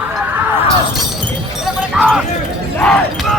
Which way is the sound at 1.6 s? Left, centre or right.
Centre.